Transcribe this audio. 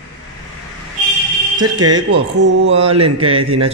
Thiết kế của khu liền kề thì là.